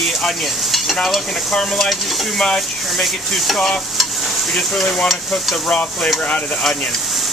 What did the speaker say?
Onion. We're not looking to caramelize it too much or make it too soft. We just really want to cook the raw flavor out of the onion.